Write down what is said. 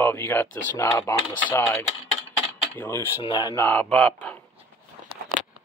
You got this knob on the side. You loosen that knob up.